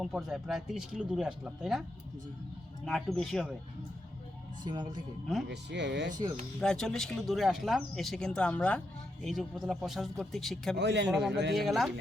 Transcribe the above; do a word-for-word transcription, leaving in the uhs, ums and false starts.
পর্যায়ে প্রায় তিরিশ কিলো দূরে আসলাম, তাই না? জি। না একটু বেশি হবে? শ্রীমঙ্গল থেকে হুম? বেশি হবে। বেশি হবে। প্রায় চল্লিশ কিলো দূরে আসলাম। এসে কিন্তু আমরা এই যে উপজেলা প্রশাসন কর্তৃক শিক্ষাবৃত্তি ফরম আমরা দিয়ে গেলাম।